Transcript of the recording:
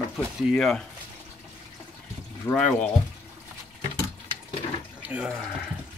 I put the drywall.